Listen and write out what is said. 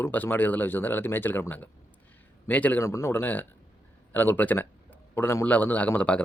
பசுமாடு இதெல்லாம் வச்சுருந்தார். எல்லாத்தையும் மேய்ச்சலுக்கு அனுப்புனாங்க. மேய்ச்சலுக்கு அனுப்புன உடனே எனக்கு ஒரு பிரச்சனை. உடனே முல்லா வந்து அகமதை பார்க்குறாரு.